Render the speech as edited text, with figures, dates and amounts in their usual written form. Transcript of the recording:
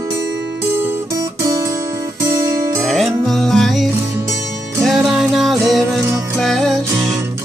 And the life that I now live in the flesh,